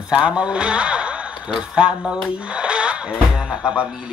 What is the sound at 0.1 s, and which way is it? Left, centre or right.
Speech, right.